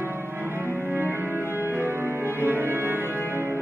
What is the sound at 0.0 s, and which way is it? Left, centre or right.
Music, right.